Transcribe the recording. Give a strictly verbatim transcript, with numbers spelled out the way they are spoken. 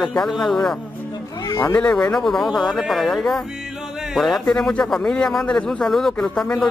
Les queda alguna duda. Ándele, bueno, pues vamos a darle para allá, oiga. Por allá tiene mucha familia, mándeles un saludo que lo están viendo.